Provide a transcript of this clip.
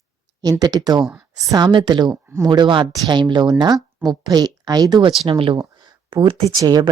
ఇంతటితో సామెతలు 3వ అధ్యాయంలో ఉన్న 35 వచనములు పూర్తి.